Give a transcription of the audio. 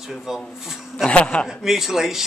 To involve mutilation.